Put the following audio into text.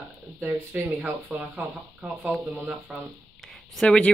They're extremely helpful. I can't fault them on that front. So would you